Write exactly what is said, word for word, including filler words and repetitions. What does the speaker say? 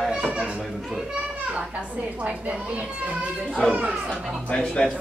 On eleven foot. Like I said, take that fence and move it So, over so many feet. That's, that's.